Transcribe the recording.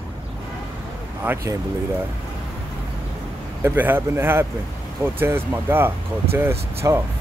I can't believe that. If it happened, it happened. Cortez, my guy. Cortez tough.